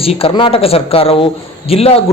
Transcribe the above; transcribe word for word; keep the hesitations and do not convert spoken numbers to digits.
ಕರ್ನಾಟಕ ಸರ್ಕಾರವು ಜಿಲ್ಲಾ.